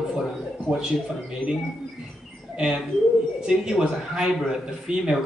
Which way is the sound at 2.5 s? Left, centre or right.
Centre.